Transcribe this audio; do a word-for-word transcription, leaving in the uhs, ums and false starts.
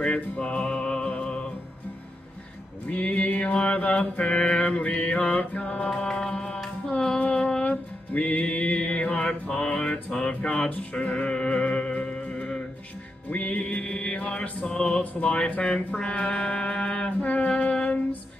With love. We are the family of God. We are part of God's church. We are salt, light, and friends.